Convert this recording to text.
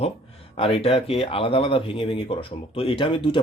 আর এটাকে আলাদা আলাদা ভেঙে ভেঙে করা সম্ভব। তো এটা আমি দুইটা।